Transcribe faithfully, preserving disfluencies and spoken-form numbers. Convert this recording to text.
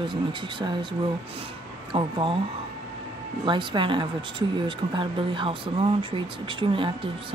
And exercise will or ball. Lifespan average two years. Compatibility house alone. Traits extremely active.